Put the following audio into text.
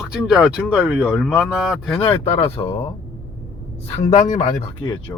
확진자 증가율이 얼마나 되냐에 따라서 상당히 많이 바뀌겠죠.